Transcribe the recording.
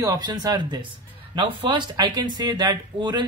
Options are this. Now first I can say that oral